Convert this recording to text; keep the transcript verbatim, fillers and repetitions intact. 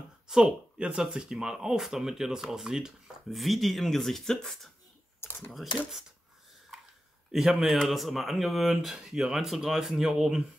So, jetzt setze ich die mal auf, damit ihr das auch seht, wie die im Gesicht sitzt. Das mache ich jetzt. Ich habe mir ja das immer angewöhnt, hier reinzugreifen, hier oben.